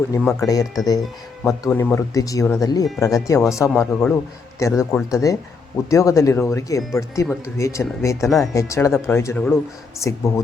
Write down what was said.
ನಿಮ್ಮ ಕಡೆ ಇರ್ತದೆ ಮತ್ತು ನಿಮ್ಮ ವೃತ್ತಿ ಜೀವನದಲ್ಲಿ ಪ್ರಗತಿಯ ಹೊಸ ಮಾರ್ಗಗಳು ತೆರೆದುಕೊಳ್ತದೆ. ಉದ್ಯೋಗದಲ್ಲಿರುವವರಿಗೆ ಬಡ್ತಿ ಮತ್ತು ವೇತನ ಹೆಚ್ಚಳದ ಪ್ರಯೋಜನಗಳು ಸಿಗಬಹುದು.